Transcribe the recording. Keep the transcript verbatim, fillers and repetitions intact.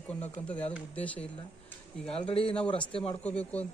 ಅನ್ನೋಕ್ಕಂಥದ್ದು ಯಾವುದೋ ಉದ್ದೇಶ ಇಲ್ಲ. ಈಗ ಆಲ್ರೆಡಿ ನಾವು ರಸ್ತೆ ಮಾಡ್ಕೋಬೇಕು ಅಂತ.